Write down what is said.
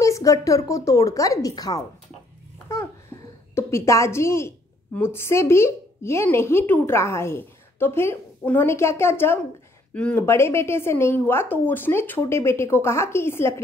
इस गट्ठर को तोड़कर दिखाओ। हाँ, तो पिताजी मुझसे भी ये नहीं टूट रहा है। तो फिर उन्होंने क्या किया, जब बड़े बेटे से नहीं हुआ तो उसने छोटे बेटे को कहा कि इस लकड़ी।